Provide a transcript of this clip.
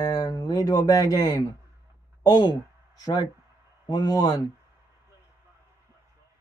lead to a bad game. Oh, strike 1-1.